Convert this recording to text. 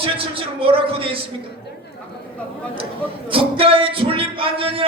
최출지로 뭐라고 되어 있습니까? 국가의 존립 안전이나.